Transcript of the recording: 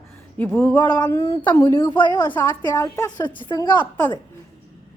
ఈ భూగోళం అంతా మునిగిపోయి ఒకసారి తేలితే స్వచ్ఛంగా వస్తుంది.